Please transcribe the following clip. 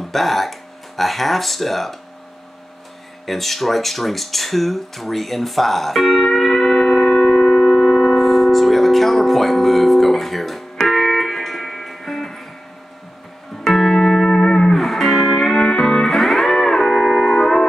Back a half step and strike strings 2, 3, and 5. So we have a counterpoint move going here.